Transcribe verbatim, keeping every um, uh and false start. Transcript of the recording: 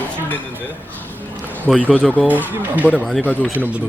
뭐 이거저거 한 번에 많이 가져오시는 분도.